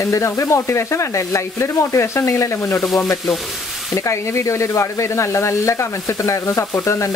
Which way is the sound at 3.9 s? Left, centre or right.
Left.